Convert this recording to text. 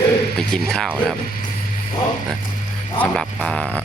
ไปกินข้าวนะครับ นะ สำหรับ